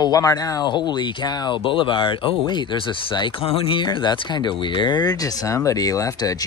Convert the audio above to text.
Walmart now, holy cow, Boulevard. Oh wait, there's a cyclone here? That's kind of weird. Somebody left a